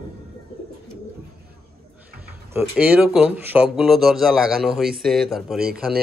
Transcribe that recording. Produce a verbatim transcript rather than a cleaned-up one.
তো এইরকম সবগুলো দরজা লাগানো হয়েছে। তারপরে এখানে।